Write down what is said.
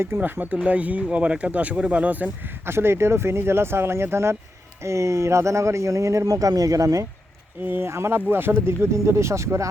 আলাইকুম রহমতুল্লাহি ওবারাকাতু। আশা করি ভালো আছেন। আসলে এটা হলো ফেনী জেলা ছাগলনাইয়া থানার এই রাধানগর ইউনিয়নের মোকামিয়া গ্রামে। আমার আব্বু আসলে দীর্ঘদিন ধরে শ্বাস করে।